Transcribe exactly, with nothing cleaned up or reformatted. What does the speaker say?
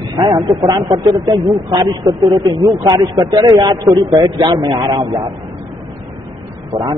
हैं, हम तो कुरान पढ़ते रहते हैं, यूं खारिश करते रहते हैं, यूं खारिश करते रहे, यार थोड़ी बैठ यार, मैं आ रहा हूँ यार। कुरान।